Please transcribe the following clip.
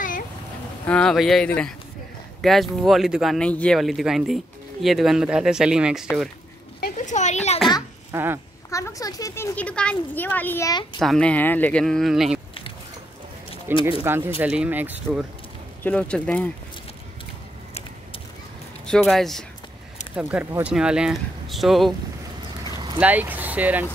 हाँ भैया ये दुकान गैस वो वाली दुकान नहीं, ये वाली दुकान थी, ये दुकान बता रहे सलीम एक्स स्टोर। कुछ और ही लगा। हाँ हम लोग सोच रहे थे इनकी दुकान ये वाली है, सामने है, लेकिन नहीं, इनकी दुकान थी सलीम एक्स स्टोर। चलो चलते हैं। सो गाइस सब घर पहुंचने वाले हैं। So like share and.